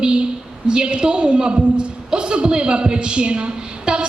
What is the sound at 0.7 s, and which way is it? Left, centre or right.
A woman's voice, right.